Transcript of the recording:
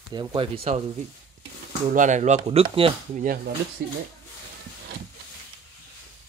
Thì em quay phía sau quý vị. Đôi loa này loa của Đức nhá quý vị nhá, loa Đức xịn đấy.